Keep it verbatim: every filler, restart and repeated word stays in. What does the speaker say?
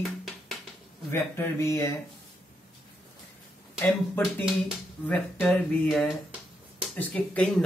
Vector भी है, empty vector भी है, इसके कई।